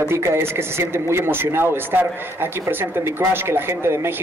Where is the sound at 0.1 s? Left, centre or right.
Right.